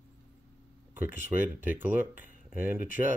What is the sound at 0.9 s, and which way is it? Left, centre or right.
Speech, centre.